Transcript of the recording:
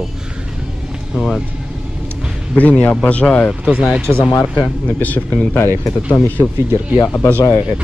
Вот. Блин, я обожаю. Кто знает, что за марка, напиши в комментариях. Это Tommy Hilfiger. Я обожаю это.